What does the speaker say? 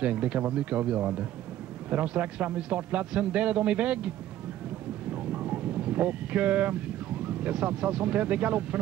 Det kan vara mycket avgörande. Där är de strax fram vid startplatsen. Där är de iväg. Och det satsas som det är galopp för.